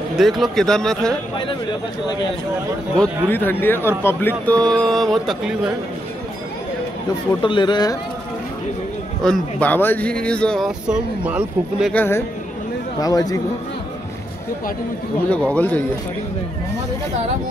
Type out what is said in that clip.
देख लो, केदारनाथ है, बहुत बुरी ठंडी है और पब्लिक तो बहुत तकलीफ है जो फोटो ले रहे हैं। और बाबा जी is awesome, माल फूकने का है बाबा जी को। तो मुझे गॉगल चाहिए।